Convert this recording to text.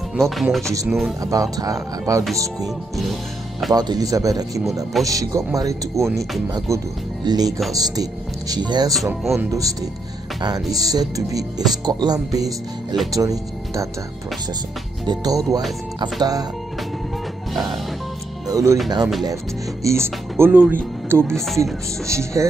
Not much is known about her, about this queen, about Elizabeth Akinmuda, but she got married to Oni in Magodo, Lagos State. She hails from Ondo State and is said to be a Scotland-based electronic data processor. The third wife after Olori Naomi left is Olori Toby Phillips. She hails